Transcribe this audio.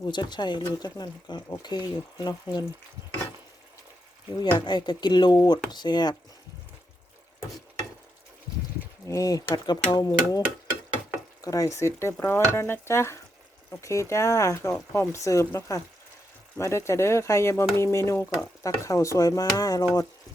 รู้จักใช้รู้จักนั่นก็โอเคอยู่เนาะเงิน อยู่อยากไอ้ก็กินโลดแซ่บ นี่ผัดกะเพราหมู ใกล้เสร็จเรียบร้อยแล้วนะจ๊ะ โอเคจ้า ก็พร้อมเสิร์ฟแล้วค่ะ มาเด้อจ้าเด้อใครยังบ่มีเมนูก็ตักข้าวสวยมาโลด